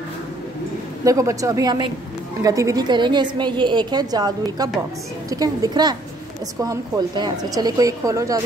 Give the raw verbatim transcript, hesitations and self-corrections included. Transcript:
देखो बच्चों, अभी हम एक गतिविधि करेंगे। इसमें ये एक है जादुई का बॉक्स, ठीक है, दिख रहा है, इसको हम खोलते हैं ऐसे। चलिए कोई खोलो जादू।